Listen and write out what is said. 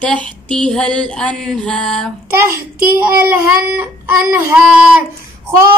تحتها الأنهار. تحتها الأنهار.